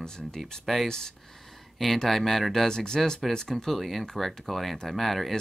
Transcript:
In deep space. Antimatter does exist, but it's completely incorrect to call it antimatter. It